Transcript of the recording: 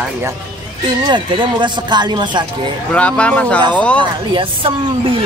Ya. Ini harganya murah sekali Mas Ade. Berapa Mas Ao? Sekali ya,